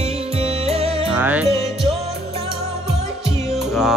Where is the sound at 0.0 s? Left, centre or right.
Right.